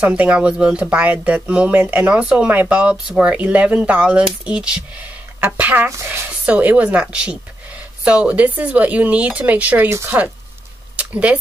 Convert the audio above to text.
Something I was willing to buy at that moment. And also my bulbs were $11 each a pack, so it was not cheap. So this is what you need to make sure you cut this.